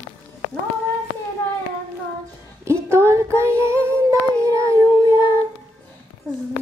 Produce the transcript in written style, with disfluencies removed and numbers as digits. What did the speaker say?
Снова серая ночь, и только ей доверяю я.